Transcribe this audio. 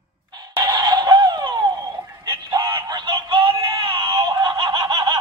Woo! It's time for some fun now!